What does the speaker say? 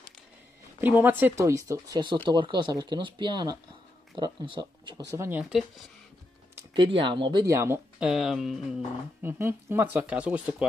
Primo mazzetto visto, se è sotto qualcosa perché non spiana, però non so, ci posso fare niente. Vediamo, vediamo. Un mazzo a caso, questo qua.